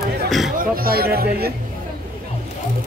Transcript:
सब साइड हट जाइए।